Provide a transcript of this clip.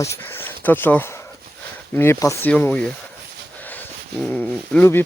To, co mnie pasjonuje. Lubię.